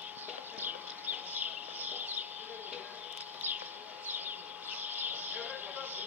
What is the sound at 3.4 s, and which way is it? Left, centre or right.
Bird, right.